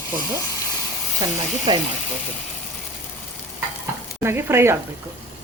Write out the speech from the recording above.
ಹಾಕ್ಕೊಂಡು ಚೆನ್ನಾಗಿ ಫ್ರೈ ಮಾಡ್ಕೋತೀನಿ. ಚೆನ್ನಾಗಿ ಫ್ರೈ ಆಗಬೇಕು.